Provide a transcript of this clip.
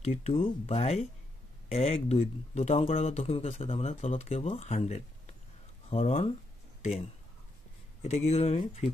52 by 1 2, দুটা অংকৰ আগত দশমিক আছে, তাৰমানে তলত কি হ'ব? 100 হৰণ 10। এতিয়া কি কৰিম আমি?